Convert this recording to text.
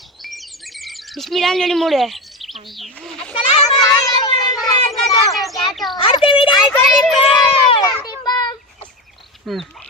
பிஸ்மில்லான்னு சொல்லி மூடு. அடுத்த வீடியோ. ம்.